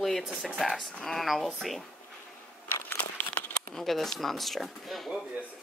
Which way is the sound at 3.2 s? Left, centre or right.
Left.